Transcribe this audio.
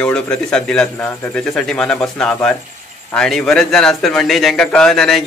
एवढं प्रतिसाद दिलात ना, तर त्याच्यासाठी मनापासून आभार. आणि बरेच जण असतात म्हणजे ज्यांका कळणार नाही.